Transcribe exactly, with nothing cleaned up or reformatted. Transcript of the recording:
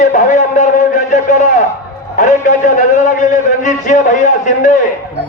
भावी आमदार म्हणून ज्यांच्याकडं अनेकांच्या नजरा लागलेले रणजित सिंह भैया शिंदे.